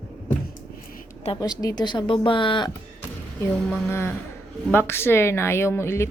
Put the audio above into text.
Tapos dito sa baba, yung mga boxer na ayaw mo.